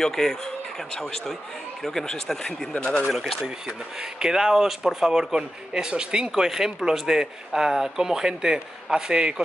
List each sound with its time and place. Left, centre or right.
0.0 s speech: centre
2.7 s speech: left
3.1 s speech: centre
4.2 s speech: centre